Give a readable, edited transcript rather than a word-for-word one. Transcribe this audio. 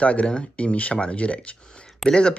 Instagram e me chamar no direct. Beleza?